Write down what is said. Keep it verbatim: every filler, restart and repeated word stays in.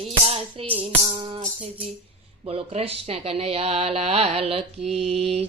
શ્રીનાથજી. બોલો કૃષ્ણ કનૈયા લાલ કી.